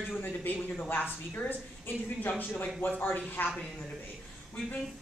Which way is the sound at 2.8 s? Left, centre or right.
Left.